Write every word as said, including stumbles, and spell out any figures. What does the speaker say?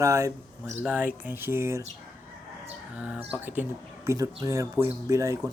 Mag-like and share. Uh, pakipindot mo rin po yung bell icon.